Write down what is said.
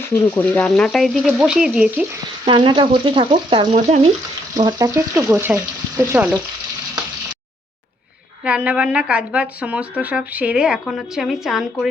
শুরু করি। রান্নাটা এদিকে বসিয়ে দিয়েছি, রান্নাটা হতে থাকুক, তার মধ্যে আমি ঘরটাকে একটু গোছাই। তো চলো, রান্নাবান্না কাজবাজ সমস্ত সব সেরে এখন হচ্ছে আমি চান করে।